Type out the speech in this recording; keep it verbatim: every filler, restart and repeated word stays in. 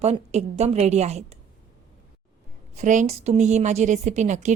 पण एकदम रेडी आहेत. फ्रेंड्स, तुम्ही ही माझी रेसिपी नक्की.